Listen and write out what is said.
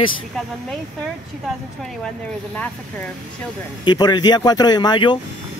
Because on May 3rd, 2021, there was a massacre of children. Y por el día 4 de mayo.